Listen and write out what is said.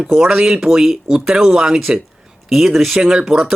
കോടതിയിൽ പോയി ഉത്തരവ് വാങ്ങിച്ച് ഈ ദൃശ്യങ്ങൾ പുറത്തു.